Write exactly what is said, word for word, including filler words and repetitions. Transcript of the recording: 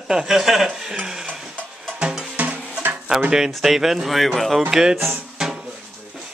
How are we doing, Stephen? Very well. All good?